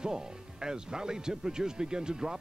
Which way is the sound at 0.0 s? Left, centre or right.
Centre.